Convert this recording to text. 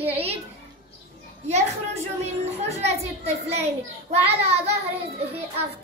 عيد يخرج من حجرة الطفلين وعلى ظهره.